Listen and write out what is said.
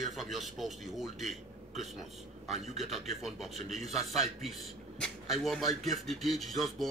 Hear from your spouse the whole day, Christmas, and you get a gift on Boxing Day. Use a side piece. I want my gift the day Jesus born.